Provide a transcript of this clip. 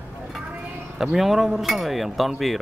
Tapi yang orang baru sampeyan tahun piro?